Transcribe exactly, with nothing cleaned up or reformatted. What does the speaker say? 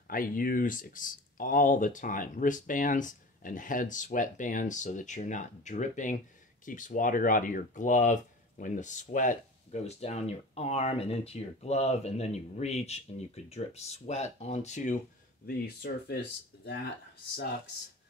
I use all the time wristbands and head sweatbands so that you're not dripping. Keeps water out of your glove. When the sweat goes down your arm and into your glove, and then you reach and you could drip sweat onto the surface. That sucks.